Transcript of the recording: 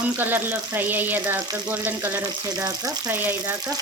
కలర్లో ఫ్రై అయ్యేదాకా, golden colour వచ్చేదాకా ఫ్రై అయ్యేదాకా.